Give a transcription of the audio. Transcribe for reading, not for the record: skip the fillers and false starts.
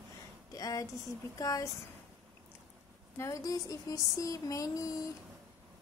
This is because nowadays if you see many.